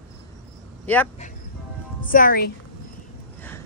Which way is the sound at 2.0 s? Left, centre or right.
Left.